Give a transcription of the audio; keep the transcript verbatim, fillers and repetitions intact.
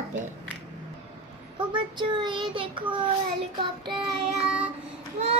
पे। ओ बच्चों, ये देखो हेलीकॉप्टर आया। वाह।